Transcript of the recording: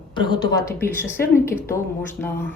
Приготувати більше сирників, то можна.